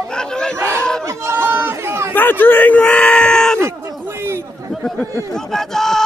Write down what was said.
Battering ram!